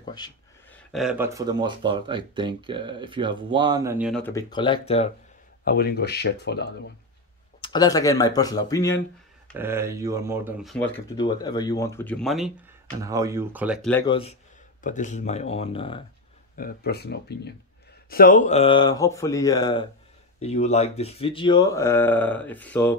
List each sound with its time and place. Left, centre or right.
0.0 s a sound: centre
0.9 s speech: centre
5.7 s speech: left
7.6 s speech: centre
9.5 s speech: centre
11.1 s speech: centre
16.5 s speech: left; by 22.9 s centre